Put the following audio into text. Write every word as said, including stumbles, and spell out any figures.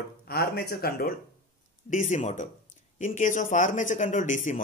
Armature control D C motor. In case of armature control D C motor,